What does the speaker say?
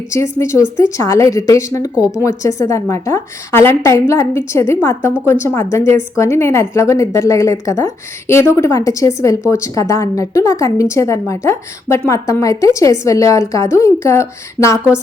మిర్చీస్ని చూస్తే చాలా irritation and కోపం వచ్చేసేదనమాట. అలాంటి టైంలో అనిపించేది మా అత్తమ్మ కొంచెం అర్థం చేసుకొని నేను ఎట్లాగో నిద్ర లేగలేదు కదా, ఏదో ఒకటి వంట చేసి వెళ్ళిపోవచ్చు కదా అన్నట్టు నాకు అనిపించేదనమాట. బట్ మా అత్తమ్మ అయితే చేసి వెళ్ళేవాళ్ళు కాదు. ఇంకా నా కోసం.